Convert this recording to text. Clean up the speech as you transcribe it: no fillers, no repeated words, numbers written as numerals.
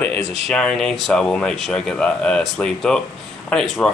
It is a shiny, so I will make sure I get that sleeved up. And it's